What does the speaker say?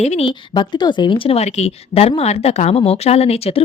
దేవిని భక్తితో సేవించిన వారికి ధర్మ, అర్థ, కామ, మోక్షాలనే చతుర్